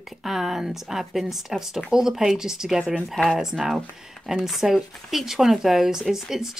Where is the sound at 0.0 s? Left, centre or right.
Centre.